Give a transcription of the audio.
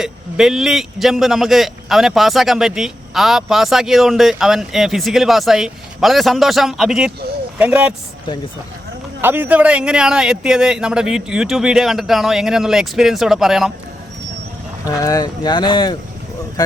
Belly jump നമുക്ക് അവനെ പാസ്സാക്കാൻ പറ്റി. ആ പാസ്സാക്കിയതുകൊണ്ട് അവൻ ഫിസിക്കലി പാസ്സായി. വളരെ സന്തോഷം Abhijith, congrats. Thank you sir. Abhijith ഇവിടെ എങ്ങനെയാണ് എത്തിയത്? നമ്മുടെ യൂട്യൂബ് വീഡിയോ കണ്ടിട്ടാണോ? എങ്ങനെയാണെന്നുള്ള എക്സ്പീരിയൻസ് ഇവിടെ പറയണം. ഞാൻ.